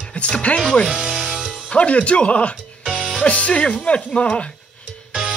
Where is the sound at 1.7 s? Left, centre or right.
Left.